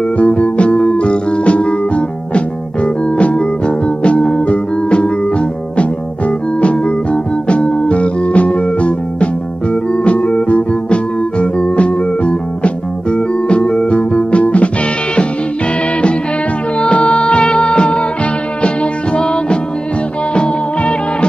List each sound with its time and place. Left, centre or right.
0.2 s music: left
16.8 s music of bollywood: left
18.6 s music: left